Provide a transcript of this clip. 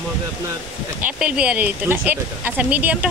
হবে আপনার অ্যাপেল বিয়ারেরই তো না? আচ্ছা, মিডিয়ামটা।